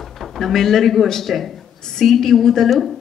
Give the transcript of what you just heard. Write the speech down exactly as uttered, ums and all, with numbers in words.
ನಮ್ಮೆಲ್ಲರಿಗೂ ಅಷ್ಟೇ, ಸೀಟಿ ಊದಲು.